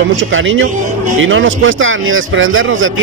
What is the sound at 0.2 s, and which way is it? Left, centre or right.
A man's voice, right.